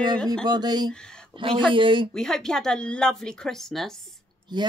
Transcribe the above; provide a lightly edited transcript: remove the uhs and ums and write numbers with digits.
Everybody. How are you? We hope you had a lovely Christmas. Yeah.